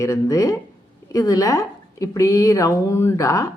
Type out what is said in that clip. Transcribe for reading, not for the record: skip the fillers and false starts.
இருந்து இதில் இப்படி ரவுண்டாக.